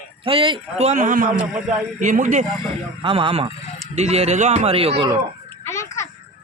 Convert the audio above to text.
એ તું આમાં આમાં આમાં એ મૂક દે. આમાં આમાં દીદી અરે જો આમાં રહ્યો ગોલો. આમાં.